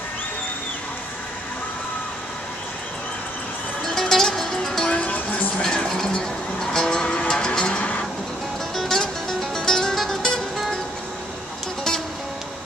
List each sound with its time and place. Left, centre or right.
3.8 s music: centre
4.8 s music: left
5.6 s music: centre
9.9 s music: centre